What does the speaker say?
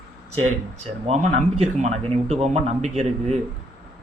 சரிம்மா சரி, உன் நம்பிக்கை இருக்குமா எனக்கு, நீ விட்டு போமா நம்பிக்கை இருக்குது.